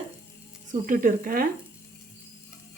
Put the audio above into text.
சுட்டுட்டு இருக்கேன்.